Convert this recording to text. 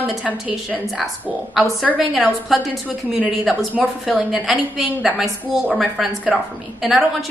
The temptations at school. I was serving and I was plugged into a community that was more fulfilling than anything that my school or my friends could offer me. And I don't want you